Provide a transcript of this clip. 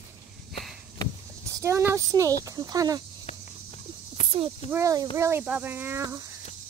Still no snake. I'm kind of, it's really, really bubber now.